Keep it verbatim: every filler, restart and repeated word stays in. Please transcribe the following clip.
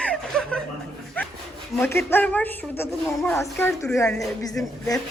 Maketler var. Şurada da normal asker duruyor yani bizim.